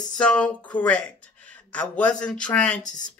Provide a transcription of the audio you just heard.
So correct. I wasn't trying to speak.